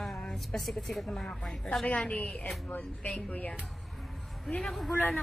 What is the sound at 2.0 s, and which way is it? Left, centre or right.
A woman's voice, left.